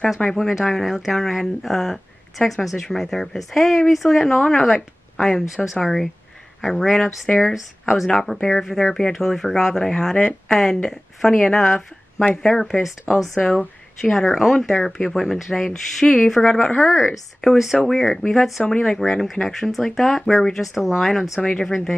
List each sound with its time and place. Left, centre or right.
0.2 s speech: centre
16.3 s speech: centre
16.8 s speech: centre